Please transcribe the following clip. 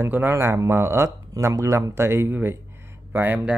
Tên của nó là MS55Ti quý vị. Và em đang.